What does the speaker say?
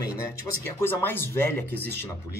Né? Tipo assim, que é a coisa mais velha que existe na política.